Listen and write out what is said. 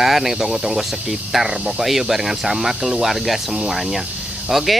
neng tonggo-tonggo sekitar, pokoknya yo barengan sama keluarga semuanya. Oke.